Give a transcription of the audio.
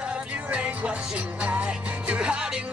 You ain't what you like. You're hiding.